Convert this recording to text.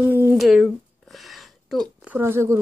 여러분들 또 보라색으로.